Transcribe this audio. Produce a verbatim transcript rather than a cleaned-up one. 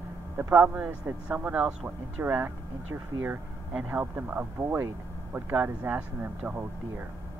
The problem is that someone else will interact, interfere, and help them avoid what God is asking them to hold dear.